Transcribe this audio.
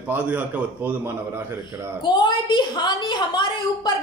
பாதுகாக்க அவர் போதுமானவராக இருக்கிறார். कोई भी हानि हमारे ऊपर।